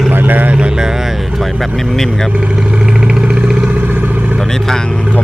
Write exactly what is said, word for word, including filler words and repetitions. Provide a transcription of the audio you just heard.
ถอยเลยถอยเลย ถอยแบบนิ่มๆครับ ตอนนี้ทาง